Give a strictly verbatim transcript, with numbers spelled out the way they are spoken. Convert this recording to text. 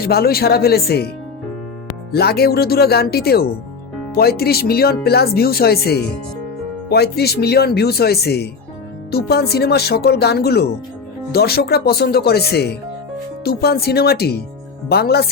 ভালোই সাড়া ফেলেছে। লাগে উড়াধুরা গানটিতেও পঁয়ত্রিশ million plus views হয়েছে, পঁয়ত্রিশ মিলিয়ন ভিউজ হয়েছে। তুফান সিনেমার সকল গানগুলো দর্শকরা পছন্দ করেছে। তুফান সিনেমাটি বাংলা।